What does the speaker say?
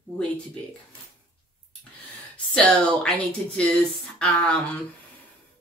Way too big. So I need to just